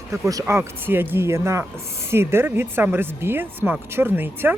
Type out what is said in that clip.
Також акція діє на сідер від Somersby, смак чорниця.